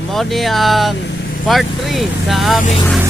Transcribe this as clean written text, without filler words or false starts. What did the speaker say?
Mao ni ang part 3 sa aming